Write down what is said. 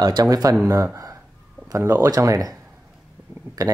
Ở trong cái phần lỗ trong này này, cái này.